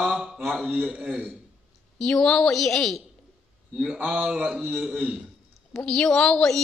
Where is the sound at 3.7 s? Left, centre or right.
Centre.